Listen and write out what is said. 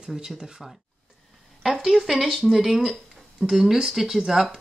Through to the front. After you finish knitting the new stitches up,